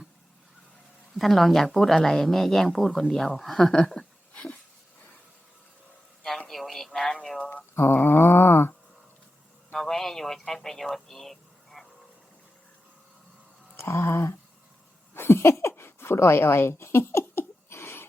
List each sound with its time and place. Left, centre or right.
1.1 s speech: centre
6.5 s speech: centre
8.0 s a sound: left
9.7 s a man's voice: centre
13.7 s speech: left
15.1 s a sound: left